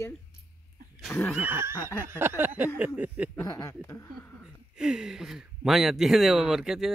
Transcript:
Maña tiene, ¿por qué tiene?